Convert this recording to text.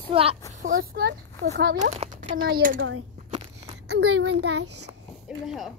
First one for cartwheel, and now you're going. I'm going one, guys. In the hill.